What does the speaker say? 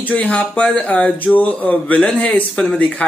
जो यहाँ पर जो विलन है इस फिल्म में दिखाया।